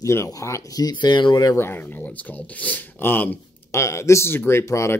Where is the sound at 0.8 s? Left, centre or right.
Left.